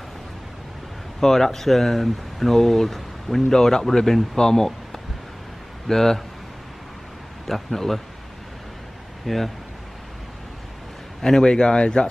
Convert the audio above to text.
Oh, that's an old window that would have been from up there. Definitely. Yeah. Anyway guys, that's